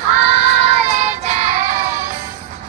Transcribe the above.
Holiday.